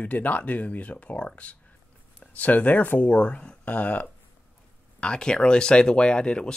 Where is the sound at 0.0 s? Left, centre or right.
Left.